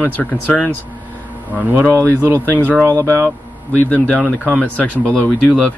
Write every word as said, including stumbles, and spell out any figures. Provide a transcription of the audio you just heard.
Comments or concerns on what all these little things are all about, leave them down in the comment section below. We do love